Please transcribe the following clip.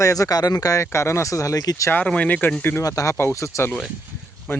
याचं कारण काय? कारण असं झालं की 4 महिने कंटिन्यू आता हा पाऊसच चालू आहे.